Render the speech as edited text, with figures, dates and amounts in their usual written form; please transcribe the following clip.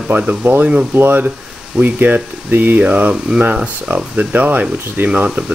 By the volume of blood, we get the mass of the dye, which is the amount of the